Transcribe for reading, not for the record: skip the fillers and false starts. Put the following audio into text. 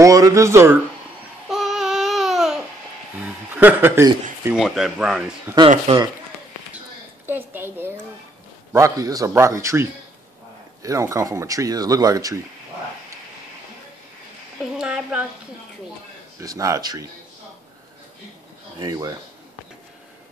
What a dessert. He want that brownies. Yes, they do. Broccoli, it's a broccoli tree. It don't come from a tree. It just look like a tree. It's not a broccoli tree. It's not a tree. Anyway.